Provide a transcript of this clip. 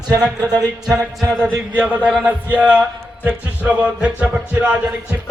క్షణకృత వీక్షణ క్షణద దివ్యవతరణస్య చక్షుశ్రవోధ్యక్ష పక్షిరాజ నిక్షిప్త.